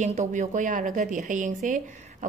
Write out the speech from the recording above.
ꯇꯧꯕꯤꯌꯣꯀꯣ ꯌꯥꯔꯒꯗꯤ꯫ ꯍꯌꯦꯡꯁꯦ꯫